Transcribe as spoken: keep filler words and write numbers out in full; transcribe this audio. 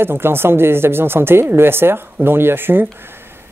Donc l'ensemble des établissements de santé, l'E S R, dont l'I H U,